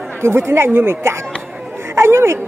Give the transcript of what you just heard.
Kiwaci ni anyom i kac. Anyom i.